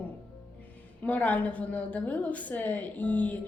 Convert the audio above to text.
Морально воно давило все і.